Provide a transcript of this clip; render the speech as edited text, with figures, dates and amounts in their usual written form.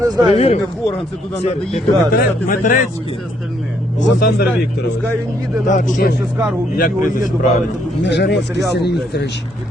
Не знаю. Не в орган, це туди треба їхати, писати заяву і Митрецький. все остальне. Олександр Вікторович. Пускай він їде, нахуй, пише скаргу, відео є, Як прізвище правильно? добавиться до матеріалу, Межерецький Сергій блядь. Вікторович.